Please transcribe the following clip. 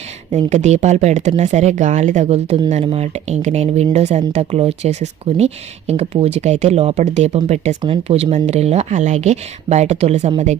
ఇంకా దీపాలు పెడుతున్నా సరే గాలి తగులుతుందనమాట. ఇంక నేను విండోస్ అంతా క్లోజ్ చేసేసుకుని ఇంకా పూజకైతే లోపల దీపం పెట్టేసుకున్నాను పూజ మందిరంలో. అలాగే బయట తులసమ్మ దగ్గర.